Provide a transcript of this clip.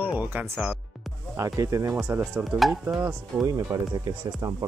O cansado. Aquí tenemos a las tortuguitas. Uy, me parece que se están por